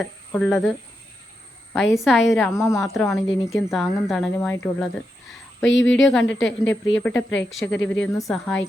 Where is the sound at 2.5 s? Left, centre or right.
Centre.